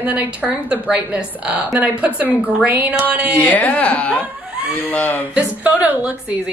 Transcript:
And then I turned the brightness up. And then I put some grain on it. Yeah, we love. This photo looks easy.